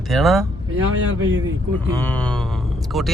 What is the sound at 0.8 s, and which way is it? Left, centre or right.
Speech, right.